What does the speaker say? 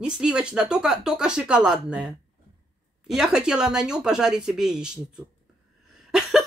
Не сливочное, только шоколадное. И я хотела на нем пожарить себе яичницу.